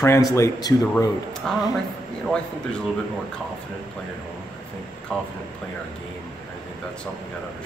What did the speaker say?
Translate to the road? I think there's a little bit more confident playing at home. I think confident playing our game. I think that's something we got to understand.